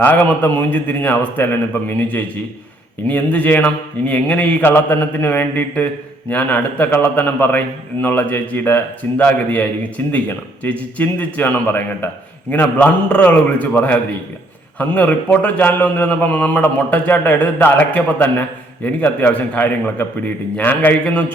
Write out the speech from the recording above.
ആകെ മൊത്തം മൂഞ്ചി തിരിഞ്ഞ അവസ്ഥയിലാണ് ഇപ്പം മിനു ചേച്ചി. ഇനി എന്ത് ചെയ്യണം, ഇനി എങ്ങനെ ഈ കള്ളത്തനത്തിന് വേണ്ടിയിട്ട് ഞാൻ അടുത്ത കള്ളത്തനം പറയും എന്നുള്ള ചേച്ചിയുടെ ചിന്താഗതിയായിരിക്കും. ചിന്തിക്കണം ചേച്ചി, ചിന്തിച്ച് വേണം പറയാൻ കേട്ടാ. ഇങ്ങനെ ബ്ലണ്ടറുകൾ വിളിച്ച് പറയാതിരിക്കുക. അന്ന് റിപ്പോർട്ടർ ചാനൽ വന്നിരുന്നപ്പം നമ്മുടെ മൊട്ടച്ചേട്ട എടുത്തിട്ട് അലക്കിയപ്പോൾ തന്നെ എനിക്ക് അത്യാവശ്യം കാര്യങ്ങളൊക്കെ പിടികിട്ടി. ഞാൻ കഴിക്കുന്ന.